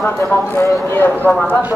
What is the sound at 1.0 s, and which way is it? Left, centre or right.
Speech, left.